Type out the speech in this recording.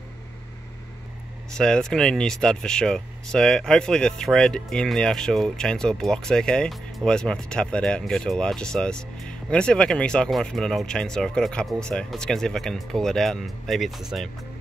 So that's going to need a new stud for sure. So hopefully the thread in the actual chainsaw block's okay. Otherwise we'll have to tap that out and go to a larger size. I'm going to see if I can recycle one from an old chainsaw. I've got a couple, so let's go and see if I can pull it out and maybe it's the same.